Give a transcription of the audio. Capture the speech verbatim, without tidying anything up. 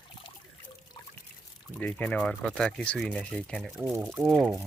যেখানে ওর কথা কিছুই না সেইখানে ও ও।